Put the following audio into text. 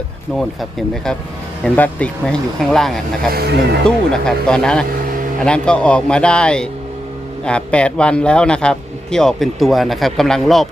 โน่นครับเห็นไหมครับ เห็นพลาสติกไหมอยู่ข้างล่างอะนะครับหนึ่งตู้นะครับ ตอนนั้นนะอันนั้นก็ออกมาได้8 วันแล้วนะครับ ที่ออกเป็นตัวนะครับกำลังลอบ